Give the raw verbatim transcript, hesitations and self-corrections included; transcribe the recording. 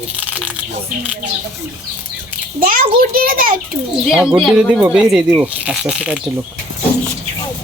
দাও গুটিরে দাও একটু। হ্যাঁ, গুড্ডিরে দিব, বেরিয়ে দিব, আস্তে আস্তে কাটতে লোক।